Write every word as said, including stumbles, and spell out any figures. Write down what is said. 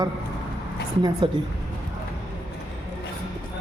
स्नॅक्ससाठी.